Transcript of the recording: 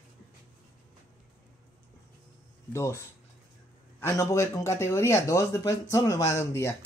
Dos. Ah, no, porque con categoría 2 después solo me va a dar un día.